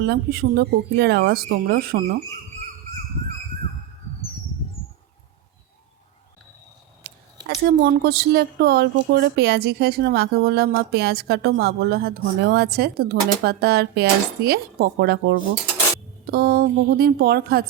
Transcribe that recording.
বললাম কি সুন্দর কোকিলের আওয়াজ, তোমরাও শোনো। আজকে মন করছিল একটু অল্প করে পেঁয়াজি খাই, সেজন্য মাকে বললাম মা পেঁয়াজ কাটো। মা বললো হ্যাঁ ধনেও আছে, তো ধনে পাতা আর পেঁয়াজ দিয়ে পকোড়া করব। তো বহুদিন পর খাচ্ছি।